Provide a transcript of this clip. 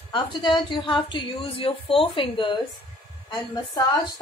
After that, you have to use your four fingers and massage.